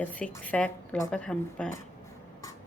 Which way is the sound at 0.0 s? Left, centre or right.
Centre.